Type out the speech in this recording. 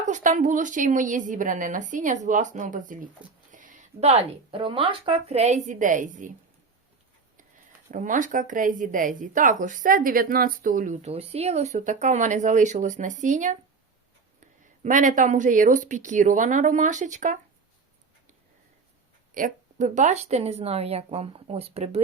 Також там було ще й моє зібране насіння з власного базиліку. Далі, ромашка Crazy Daisy. Ромашка Crazy Daisy. Також все 19 лютого сіялось. Отака у мене залишилось насіння. У мене там вже є розпікірована ромашечка. Як ви бачите, не знаю, як вам ось приблизно.